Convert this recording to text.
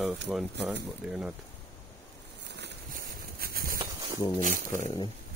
Another flowering plant, but they're not blooming currently.